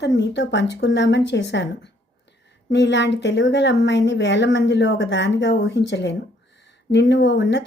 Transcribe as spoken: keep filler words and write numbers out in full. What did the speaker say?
నీతో పంచుకుందామని చేశాను. నీలాంటి తెలివిగల అమ్మాయిని వేల మందిలో ఒక దానిగా ఊహించలేను. నిన్ను ఓ ఉన్నత.